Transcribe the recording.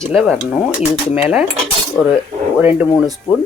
வரணும். இதுக்கு மேலே ஒரு 2-3 ஸ்பூன்.